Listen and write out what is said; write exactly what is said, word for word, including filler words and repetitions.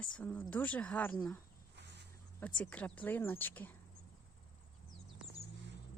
Ось воно дуже гарно. Оці краплиночки.